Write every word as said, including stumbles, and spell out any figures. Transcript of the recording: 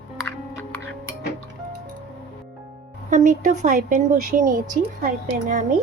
আমি একটা fry pan বসিয়ে নিয়েছি। ফ্রাই প্যানে আমি